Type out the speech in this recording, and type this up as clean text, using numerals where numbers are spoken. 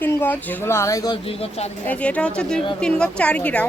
3 গজ। যেগুলো 2.5 গজ, 2 গজ, 4 গিরা। এই যে এটা হচ্ছে 2-3 গজ 4 গিরা।